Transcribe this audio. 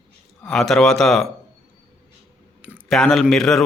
ఆ తర్వాత panel mirror.